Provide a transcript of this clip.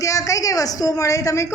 ત્યાં કઈ કઈ વસ્તુઓ મળે તમે?